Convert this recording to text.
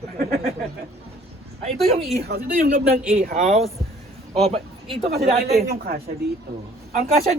Ay, ito yung E-house. Ito yung loob ng A-house. Oh, ito kasi dati. Ilan yung kasya dito? Ang kasya.